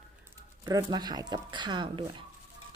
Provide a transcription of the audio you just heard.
รถมาขายกับข้าวด้วย